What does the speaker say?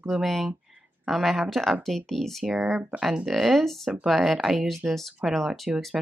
Blooming. I have to update these here and this, but I use this quite a lot too, especially.